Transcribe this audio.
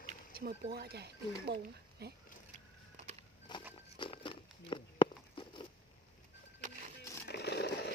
ឈ្មោះពណ៌ចាត្បូងណា។